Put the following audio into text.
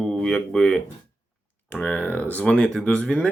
якби дзвонити до звільнення.